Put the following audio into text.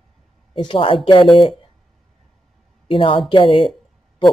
It's like, I get it. You know, I get it. But